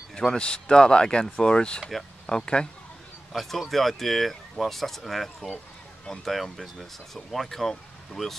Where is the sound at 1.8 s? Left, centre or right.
Centre.